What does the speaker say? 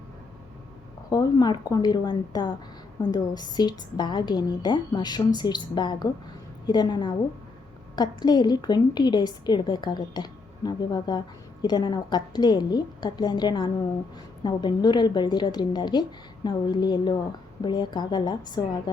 Hole ಮಾಡ್ಕೊಂಡಿರುವಂಥ ಒಂದು seeds bag ಏನಿದೆ, mushroom seeds bag, ಇದನ್ನು ನಾವು ಕತ್ತಲೆಯಲ್ಲಿ 20 ಡೇಸ್ ಇಡಬೇಕಾಗತ್ತೆ. ನಾವಿವಾಗ ಇದನ್ನು ನಾವು ಕತ್ತಲೆಯಲ್ಲಿ, ಕತ್ತಲೆ ಅಂದರೆ ನಾವು ಬೆಂಗಳೂರಲ್ಲಿ ಬೆಳೆದಿರೋದ್ರಿಂದಾಗಿ ನಾವು ಇಲ್ಲಿ ಎಲ್ಲೂ ಬೆಳೆಯೋಕ್ಕಾಗಲ್ಲ. ಸೊ ಹಾಗಾಗಿ.